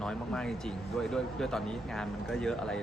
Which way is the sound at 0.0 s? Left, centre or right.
Centre.